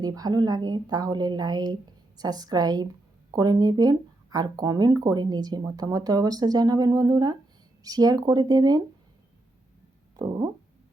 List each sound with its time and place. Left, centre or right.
0.0 s speech: centre
10.2 s speech: centre